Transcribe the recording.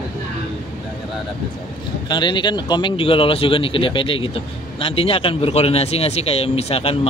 Di daerah dapil saya. Kang Reni kan Komeng juga lolos juga nih ke DPD gitu. Nantinya akan berkoordinasi nggak sih kayak misalkan